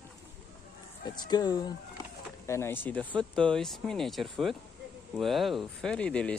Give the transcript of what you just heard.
Let's go. And I see the food toys, miniature food. Wow, very delicious.